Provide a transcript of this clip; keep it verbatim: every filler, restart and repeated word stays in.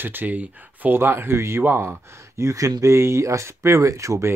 For that who you are. You can be a spiritual being.